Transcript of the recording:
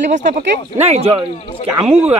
ବସ୍ତା ପକେଇ ନାଇଁ, ଆମକୁ।